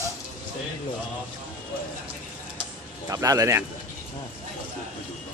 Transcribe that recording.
กลับแล้วเหรอเนี่ย